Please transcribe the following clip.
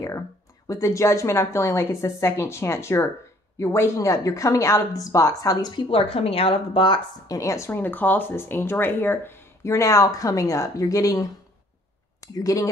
Here. With the Judgment, I'm feeling like it's a second chance. You're waking up. You're coming out of this box. How these people are coming out of the box and answering the call to this angel right here. You're now coming up. You're getting